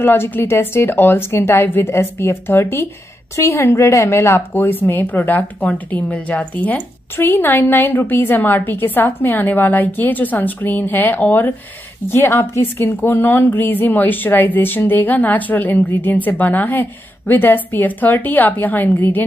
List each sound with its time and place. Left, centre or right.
0.0 s a woman's voice: left